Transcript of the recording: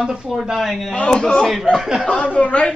On the floor dying, and I had to go save her. I'll go right.